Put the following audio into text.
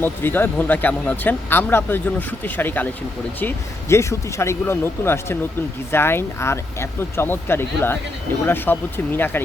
হৃদয় বোনরা কেমন আছেন? আমরা আপনাদের জন্য সুতির শাড়ি কালেকশন করেছি। যে সুতির শাড়িগুলো নতুন আসছে, নতুন ডিজাইন আর এত চমৎকার, এগুলা সব হচ্ছে মিনাকারি।